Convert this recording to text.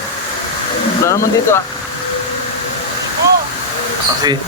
Wala naman dito ah. Okay.